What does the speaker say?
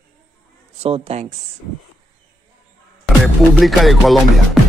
So thanks. República de Colombia.